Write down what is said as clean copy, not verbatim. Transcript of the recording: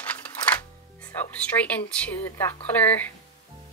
So straight into that colour.